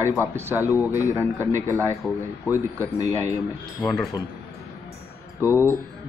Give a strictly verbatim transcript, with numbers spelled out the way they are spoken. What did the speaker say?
वापस चालू हो गई, रन करने के लायक हो गई, कोई दिक्कत नहीं आई हमें। वंडरफुल। तो।